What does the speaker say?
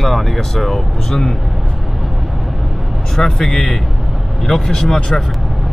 장난 아니겠어요. 무슨 트래픽이 이렇게 심한 트래픽.